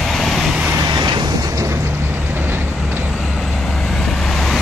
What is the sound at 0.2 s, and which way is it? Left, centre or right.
Vehicle, centre.